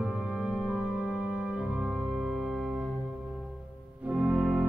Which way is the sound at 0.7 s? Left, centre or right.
Centre.